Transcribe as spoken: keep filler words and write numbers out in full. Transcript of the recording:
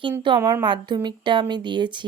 কিন্তু আমার মাধ্যমিকটা আমি দিয়েছি।